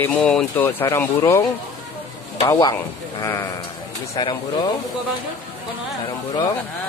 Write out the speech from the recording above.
Demo untuk sarang burung bawang. Ini sarang burung. Sarang burung.